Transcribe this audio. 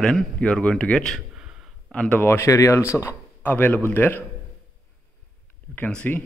You are going to get, and the wash area also available there. You can see.